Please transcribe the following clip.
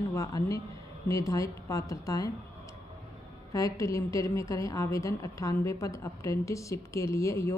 व अन्य निर्धारित पात्रताएं। फैक्ट लिमिटेड में करें आवेदन। 98 पद अप्रेंटिसशिप के लिए।